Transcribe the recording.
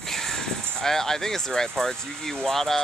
I think it's the right parts. Yugiwara